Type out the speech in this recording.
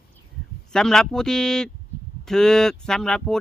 สำหรับผู้ที่ถืก สำหรับผู้